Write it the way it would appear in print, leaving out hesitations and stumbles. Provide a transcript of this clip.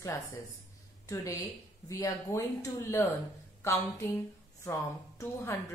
Classes. Today we are going to learn counting from 200.